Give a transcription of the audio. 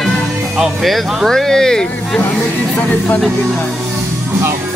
Oh, It's Bree. I'm making funny, funny good night. Oh.